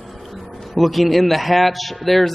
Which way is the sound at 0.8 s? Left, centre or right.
Centre.